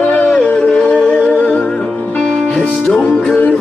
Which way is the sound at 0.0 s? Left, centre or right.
Left.